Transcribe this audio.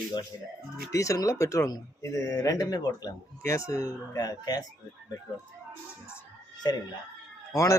டீசலுங்களா பெட்ரோலுங்களா? இது ரெண்டுமே போட்டுக்கலாம். Case. Case petrol. சரிங்களா? ஓனர்.